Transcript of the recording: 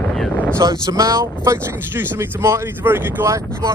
Yeah. So to Mal, thanks for introducing me to Martin. He's a very good guy. You might